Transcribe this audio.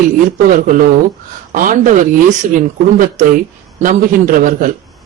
இருப்பவர்களோ ஆண்டவர் இயேசுவின் குடும்பத்தை நம்புகின்றவர்கள்.